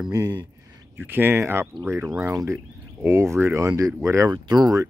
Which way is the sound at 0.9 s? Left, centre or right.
Right.